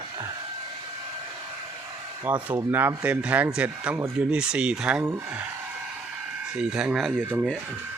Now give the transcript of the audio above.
พอสูบน้ำเต็มแท้งเสร็จทั้งหมดอยู่นี่สี่แท้ง สี่แท้งนะอยู่ตรงนี้